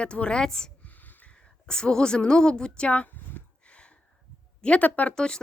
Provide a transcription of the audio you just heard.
Творець свого земного буття. Я тепер точно.